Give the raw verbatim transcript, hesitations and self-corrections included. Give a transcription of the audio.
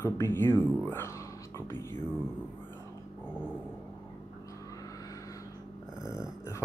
Could be you. Could be you. Oh. Uh, if